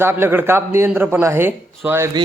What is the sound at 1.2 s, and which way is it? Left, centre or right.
Speech, right.